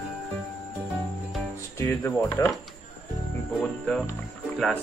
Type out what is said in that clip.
Stir the water in both the glasses.